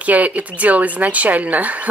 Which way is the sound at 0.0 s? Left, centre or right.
Right.